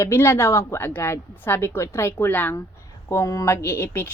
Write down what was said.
Binladawan ko agad. Sabi ko, try ko lang kung mag-i-effect.